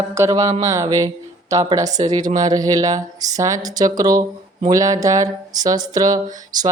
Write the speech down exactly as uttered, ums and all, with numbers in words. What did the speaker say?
કરવામાં આવે તો આપણા શરીરમાં રહેલા સાત ચક્રો, મૂલાધાર, શસ્ત્ર.